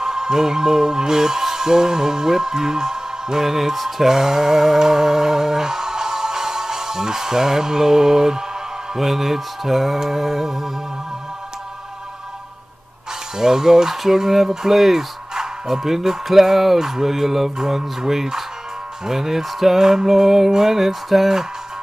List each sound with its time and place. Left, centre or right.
0.0 s speech: centre
3.7 s mantra: centre
4.1 s music: centre
13.4 s music: centre
14.5 s speech: centre
16.3 s music: centre